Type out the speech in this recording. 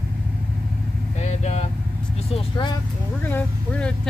And just a little strap, and we're gonna